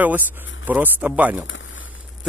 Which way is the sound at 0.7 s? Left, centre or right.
Right.